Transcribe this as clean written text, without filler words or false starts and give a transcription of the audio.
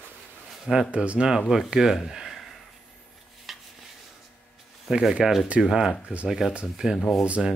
That does not look good. I think I got it too hot because I got some pinholes in